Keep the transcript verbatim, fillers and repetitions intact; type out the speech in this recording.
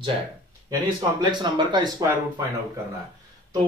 Z, यानी इस complex number का square root find out करना है। तो।